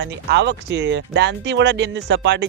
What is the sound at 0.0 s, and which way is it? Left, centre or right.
Speech, right.